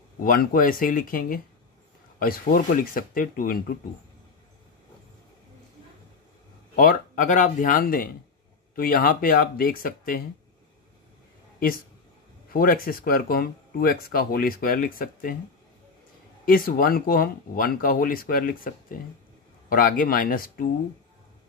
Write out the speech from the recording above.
1 को ऐसे ही लिखेंगे और इस 4 को लिख सकते हैं 2 इंटू 2। और अगर आप ध्यान दें तो यहाँ पे आप देख सकते हैं इस 4x square को हम 2x का होल स्क्वायर लिख सकते हैं, इस 1 को हम 1 का होल स्क्वायर लिख सकते हैं और आगे -2।